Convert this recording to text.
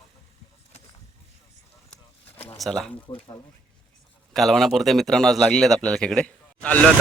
चला, कालवणापुरते मित्रांनो आज लागलेले आहेत आपल्याला खेकडे. चाललो.